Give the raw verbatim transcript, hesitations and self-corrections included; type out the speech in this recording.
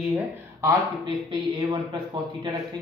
है। आर के प्लेस पे A one plus cos theta रखेंगे।